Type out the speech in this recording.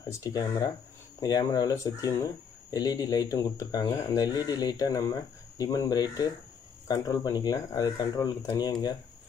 HD camera. இந்த கேமராவில் சுற்றியும் எல்இடி லைட்டும் கொடுத்துருக்காங்க. அந்த எல்இடி லைட்டை நம்ம dim and bright control பண்ணிக்கலாம். அது கண்ட்ரோலுக்கு தனியாக இங்கே.